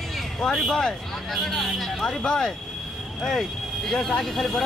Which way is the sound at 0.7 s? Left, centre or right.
Centre.